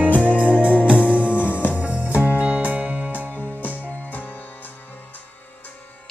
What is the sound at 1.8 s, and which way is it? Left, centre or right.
Music, right.